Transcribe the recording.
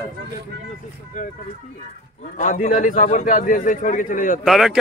आधी नाली साफ करते, आधी ऐसे छोड़ के चले जाते। दादा।